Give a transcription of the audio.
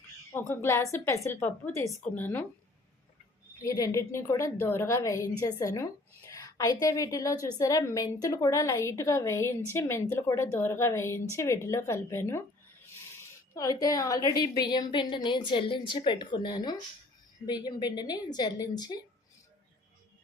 ఒక గ్లాసు పెసరపప్పు తీసుకున్నాను. ఈ రెండింటిని కూడా దోరగా వేయించేసాను. అయితే వీటిలో చూసారా, మెంతులు కూడా లైట్గా వేయించి, మెంతులు కూడా దోరగా వేయించి వీటిలో కలిపాను. అయితే ఆల్రెడీ బియ్యం పిండిని జల్లించి పెట్టుకున్నాను. బియ్యం పిండిని జల్లించి.